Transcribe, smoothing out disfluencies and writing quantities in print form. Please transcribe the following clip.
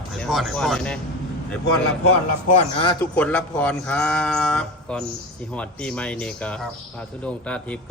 ให้พร ให้พร แน่ ให้พร รับพร รับพร ทุกคนรับพรครับ ก่อนสิฮอดปีใหม่นี่ก็ ครับ พระธุดงค์ตาทิพย์